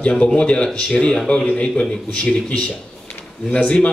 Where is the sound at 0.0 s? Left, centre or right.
Left.